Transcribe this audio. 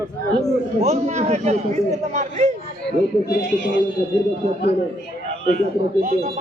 বল না হয়ে। Goal post রাখতে পারলেন না পূর্ব।